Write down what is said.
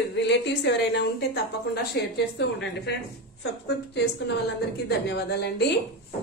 Relatives ఎవరైనా ఉంటే తప్పకుండా షేర్ చేస్తూ ఉండండి ఫ్రెండ్స్. సబ్స్క్రైబ్ చేసుకున్న వాళ్ళందరికీ ధన్యవాదాలండి.